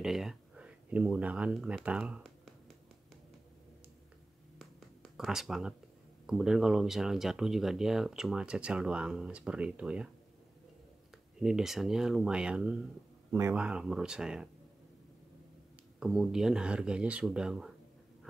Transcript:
Ya. Ini menggunakan metal keras banget. Kemudian kalau misalnya jatuh juga dia cuma cecel doang seperti itu ya. Ini desainnya lumayan mewah lah menurut saya. Kemudian harganya sudah